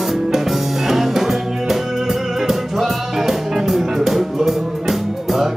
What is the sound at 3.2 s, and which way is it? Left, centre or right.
Music, centre.